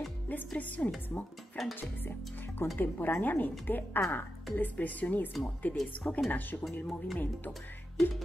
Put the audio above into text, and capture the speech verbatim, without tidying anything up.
L'espressionismo francese, contemporaneamente all'espressionismo tedesco che nasce con il movimento Il